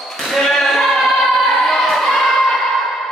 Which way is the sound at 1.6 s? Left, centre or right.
Centre.